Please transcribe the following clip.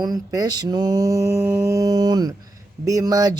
পেশ নুন, বিমাজ।